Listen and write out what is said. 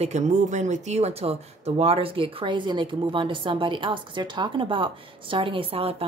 They can move in with you until the waters get crazy and they can move on to somebody else, because they're talking about starting a solid